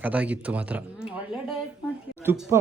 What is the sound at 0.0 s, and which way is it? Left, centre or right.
Speech, centre.